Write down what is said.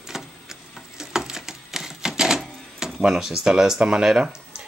Bueno, se instala de esta manera.